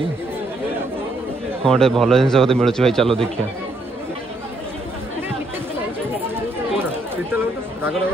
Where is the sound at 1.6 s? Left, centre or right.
Centre.